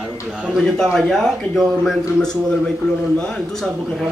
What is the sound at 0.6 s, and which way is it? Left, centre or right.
Speech, centre.